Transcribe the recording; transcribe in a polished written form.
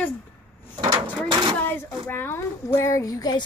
Turn you guys around where you guys